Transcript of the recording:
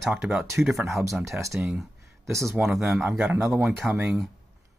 Talked about two different hubs I'm testing. This is one of them. I've got another one coming.